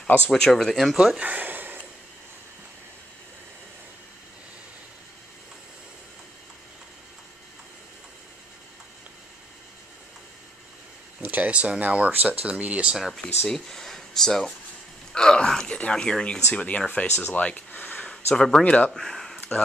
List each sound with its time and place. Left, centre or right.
0.3 s speech: centre
1.2 s a sound: right
11.2 s a sound: right
11.8 s speech: right
13.5 s speech: centre; by 17.1 s left
17.3 s a sound: left
18.1 s speech: centre
18.6 s speech: left
18.9 s speech: centre